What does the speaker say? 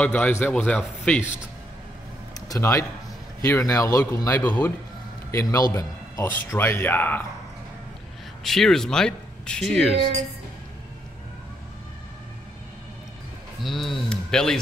So guys, that was our feast tonight here in our local neighborhood in Melbourne, Australia. Cheers, mate. Cheers. Cheers. Belly's